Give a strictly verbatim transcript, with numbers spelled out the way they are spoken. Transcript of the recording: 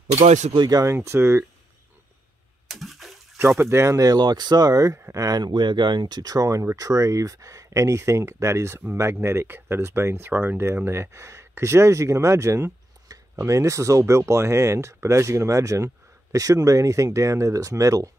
We're basically going to drop it down there like so, and we're going to try and retrieve anything that is magnetic that has been thrown down there. 'Cause as you can imagine, I mean, this is all built by hand, but as you can imagine, there shouldn't be anything down there that's metal.